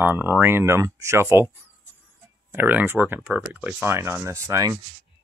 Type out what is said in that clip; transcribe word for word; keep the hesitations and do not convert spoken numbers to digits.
On random shuffle. Everything's working perfectly fine on this thing.